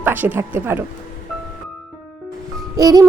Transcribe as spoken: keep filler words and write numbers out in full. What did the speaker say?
পাশে থাকতে পারো। এরই।